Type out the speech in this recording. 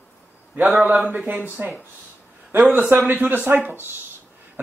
The other 11 became saints. They were the 72 disciples.